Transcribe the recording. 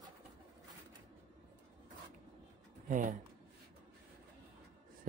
Ayan.